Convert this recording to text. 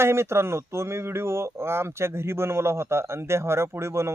आहे मित्रांनो, तो मी व्हिडिओ आमच्या घरी बनवला होता आणि देव्हाऱ्यापुढे बनवला.